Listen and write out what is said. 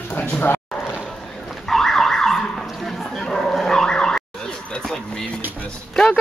That's like maybe his best. Go, go.